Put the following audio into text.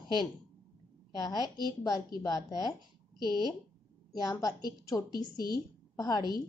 Hill. क्या है? एक बार की बात है कि यहाँ पर एक छोटी सी पहाड़ी।